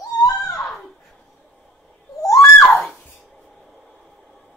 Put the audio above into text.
What? What?